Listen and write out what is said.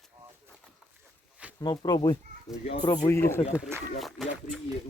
Ну пробуй. Ну, я Пробуй їхати. Я приїду.